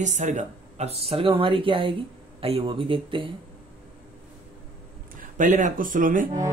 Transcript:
सरगम। अब सरगम हमारी क्या आएगी, आइए वो भी देखते हैं। पहले मैं आपको स्लो में।